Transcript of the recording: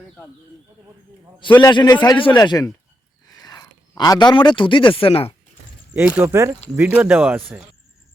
চলে আসেন, এই সাইডে চলে আসেন। আদার মোটে থুতি দিচ্ছে না। এই টোপের ভিডিও দেওয়া আছে।